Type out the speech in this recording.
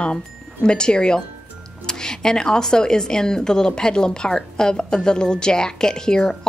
material. And it also is in the little pendulum part of the little jacket here.